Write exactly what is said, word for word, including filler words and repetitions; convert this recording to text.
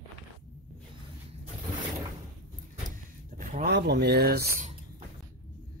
The problem is